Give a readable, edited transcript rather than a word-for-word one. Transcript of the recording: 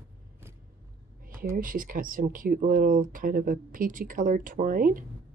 Here she's got some cute little kind of a peachy colored twine.